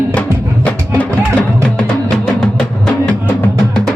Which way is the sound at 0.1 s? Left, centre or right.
Centre.